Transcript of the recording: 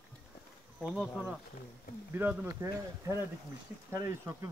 Ondan sonra bir adım öteye tere dikmiştik. Tereyi söktüm.